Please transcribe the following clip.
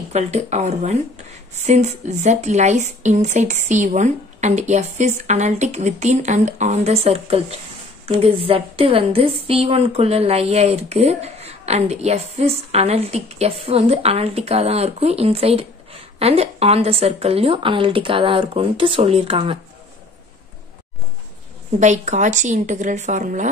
Equal to R1 since Z lies inside C1 and F is analytic within and on the circle. இங்க Z வந்து C1 குள்ள லை ஆயிருக்கு and F is analytic, F வந்து அனலிட்டிக்காக தான் இருக்கும், inside and on the circleலயும் அனலிட்டிக்காக தான் இருக்கும்னு சொல்லியிருக்காங்க. By Cauchy integral formula.